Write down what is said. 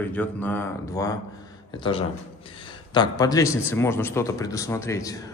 Идет на два этажа. Так, под лестницей можно что-то предусмотреть.